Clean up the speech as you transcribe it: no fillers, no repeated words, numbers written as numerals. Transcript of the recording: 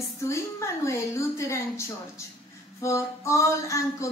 To Emmanuel Lutheran Church for all and.